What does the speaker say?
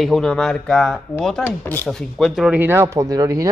Elijo una marca u otra, incluso si encuentro original os pondré original.